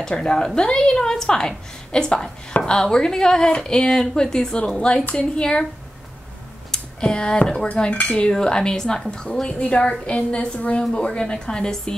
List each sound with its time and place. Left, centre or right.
0.0 s a woman's voice: centre
6.7 s speech: centre
9.5 s a woman's voice: left